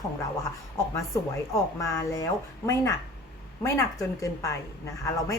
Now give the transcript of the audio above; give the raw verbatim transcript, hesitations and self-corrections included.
ของเราอะค่ะ ออกมาสวยออกมาแล้วไม่หนัก ไม่หนักจนเกินไปนะคะ เราไม่